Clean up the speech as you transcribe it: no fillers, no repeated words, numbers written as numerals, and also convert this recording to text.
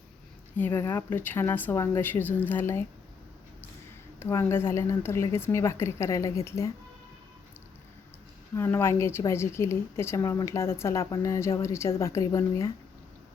हे बघा, आपलं छान असं वांगं शिजून झालं आहे. तर वांगं झाल्यानंतर लगेच मी भाकरी करायला घेतल्या आणि वांग्याची भाजी केली. त्याच्यामुळं म्हटलं आता चला आपण ज्वारीच्याच भाकरी बनवूया.